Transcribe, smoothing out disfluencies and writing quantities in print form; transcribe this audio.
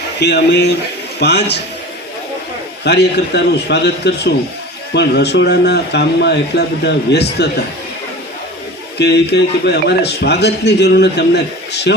કે અમે 5 કાર્યકર્તાનું સ્વાગત કરશું, પણ રસોડાના કામમાં એટલા બધા વ્યસ્ત હતા કે એ કહે કે ભાઈ, અમારે સ્વાગતની જરૂર નથી, અમને સેવા.